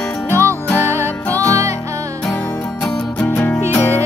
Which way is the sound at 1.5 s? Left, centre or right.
Right.